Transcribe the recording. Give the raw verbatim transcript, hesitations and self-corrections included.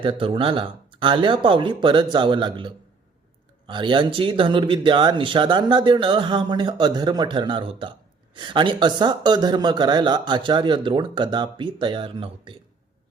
त्या तरुणाला आल्या पावली परत जावं लागलं. आर्यांची धनुर्विद्या निषादांना देणं हा म्हणे अधर्म ठरणार होता आणि असा अधर्म करायला आचार्य द्रोण कदापि तयार नव्हते.